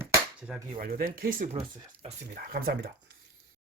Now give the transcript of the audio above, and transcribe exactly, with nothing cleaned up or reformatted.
제작이 완료된 케이스 브러쉬였습니다. 감사합니다.